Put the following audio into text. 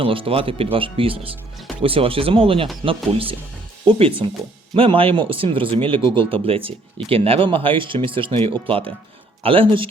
Налаштувати під ваш бізнес. Усі ваші замовлення на пульсі. У підсумку, ми маємо усім зрозумілі Google таблиці, які не вимагають щомісячної оплати, але гнучкі.